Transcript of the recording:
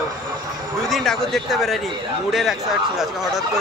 দুদিন ঠাকুর দেখতে বেরোয়নি, মুডের এক সাইড ছিল। আজকে হঠাৎ করে।